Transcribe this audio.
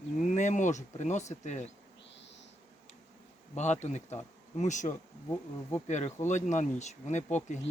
Не можуть приносити багато нектару. Тому що, во-первых, холодна ніч, вони поки